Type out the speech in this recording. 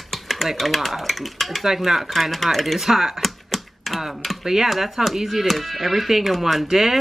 Like a lot. It's like not kind of hot, it is hot. But yeah, that's how easy it is. Everything in one dish.